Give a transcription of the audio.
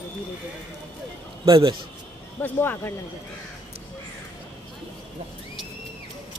ધીરે ધીરે. બસ બસ. બસ, બહુ આગળ ના જતો.